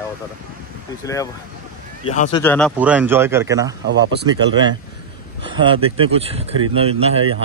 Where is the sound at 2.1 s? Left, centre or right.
Centre.